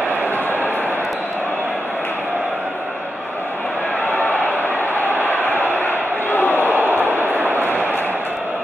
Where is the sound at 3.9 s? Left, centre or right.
Left.